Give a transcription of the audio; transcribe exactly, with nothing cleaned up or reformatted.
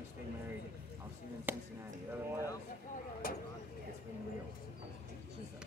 Stay married. I'll see you in Cincinnati. Otherwise, it's been real. Just